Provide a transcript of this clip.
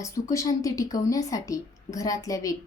सुखशांती टिकवण्यासाठी घरातल्या व्यक्ती.